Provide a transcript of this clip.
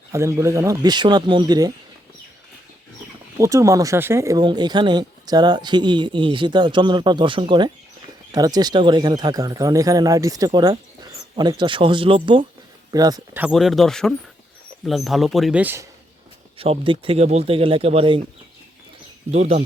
আজ আমি বলে কেন, বিশ্বনাথ মন্দিরে প্রচুর মানুষ আসে এবং এখানে যারা সীতা চন্দ্রনাথ পাহাড় দর্শন করে তারা চেষ্টা করে এখানে থাকার, কারণ এখানে নাইট স্টে করা অনেকটা সহজলভ্য, প্লাস ঠাকুরের দর্শন, প্লাস ভালো পরিবেশ, সব দিক থেকে বলতে গেলে একেবারেই দুর্দান্ত।